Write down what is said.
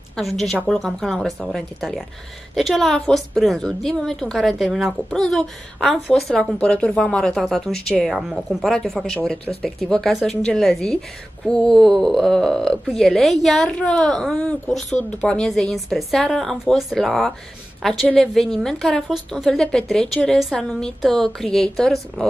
Ajungem și acolo cam ca la un restaurant italian. Deci ăla a fost prânzul. Din momentul în care am terminat cu prânzul, am fost la cumpărături, v-am arătat atunci ce am cumpărat, eu fac așa o retrospectivă ca să ajungem la zi cu ele, iar în cursul după amiezei înspre seară am fost la acel eveniment care a fost un fel de petrecere, s-a numit Creators.